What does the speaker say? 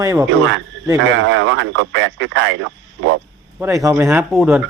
ไม่บ่ปู่ อยู่หั่น เลขบน เออ ว่าหั่นก็ 8 อยู่ท้ายเนาะ บวก บ่ได้เข้าไปหาปู่ด่วน